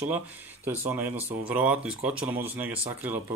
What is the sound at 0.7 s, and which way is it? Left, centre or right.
A man's voice, centre.